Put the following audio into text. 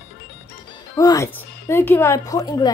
Right, look at my Portland.